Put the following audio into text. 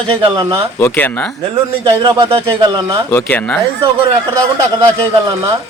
చేయగలనన్నా. Okay అన్న. నెల్లూరు నుంచి హైదరాబాద్ దాకా చేయగలనన్నా. ఓకే అన్న. ట్రైన్ సౌకర్యం ఎక్కడ దాకా ఉంటే అక్కడ దాకా చేయగలనన్నా.